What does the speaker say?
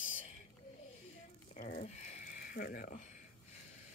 Or, I don't know.